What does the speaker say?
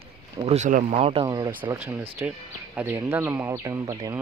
ஒரு சில மாவட்டங்களோட selection list. அது எந்தெந்த மாவட்டம்னு பார்த்தீங்கன்னா.